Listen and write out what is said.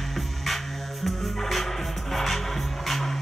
(no speech)